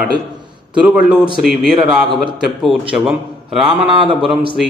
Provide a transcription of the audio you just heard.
திருவள்ளூர் ஸ்ரீ வீரராகவர் தெப்ப உற்சவம், ராமநாதபுரம் ஸ்ரீ